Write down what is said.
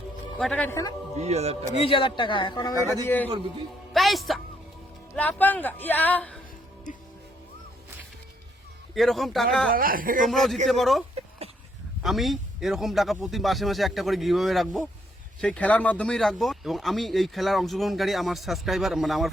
কয় টাকা এখানে? 20,000 টাকা। 20,000 টাকা। এখন আমি এটা দিয়ে টাকা দিয়ে কি করবি তুই? পয়সা লাপাঙ্গা ইয়া। এরকম টাকা তোমরাও জিততে পারো। আমি এরকম টাকা প্রতি মাসে মাসে একটা করে গিভওয়ে রাখবো, সেই খেলার মাধ্যমেই রাখবো। এবং আমি এই খেলার অংশগ্রহণকারী আমার সাবস্ক্রাইবার, মানে আমার।